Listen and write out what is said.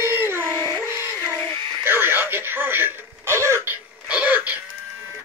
Area intrusion. Alert! Alert!